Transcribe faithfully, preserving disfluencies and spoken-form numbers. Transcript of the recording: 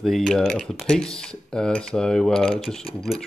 The, uh, of the piece, uh, so uh, just sort of literally.